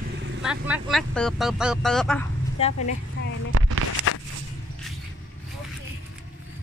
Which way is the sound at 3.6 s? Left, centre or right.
Right.